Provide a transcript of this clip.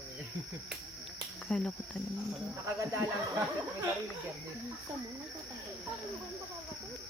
Kala ko talaga. Nakaganda lang. May sarili dyan.